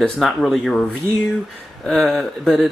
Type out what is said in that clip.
It's not really a review, but it